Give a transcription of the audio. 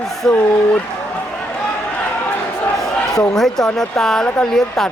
สูตร ส่งให้จอนาตาแล้วก็เลี้ยงตัด